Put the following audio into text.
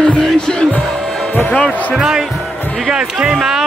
Well, Coach, tonight you guys came out.